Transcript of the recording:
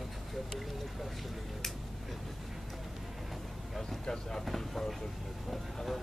Casi, casi apri.